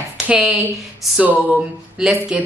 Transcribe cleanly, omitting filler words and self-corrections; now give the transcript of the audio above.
K. So let's get